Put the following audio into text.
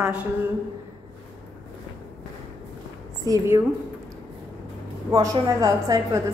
Partial sea view. Washroom is outside for the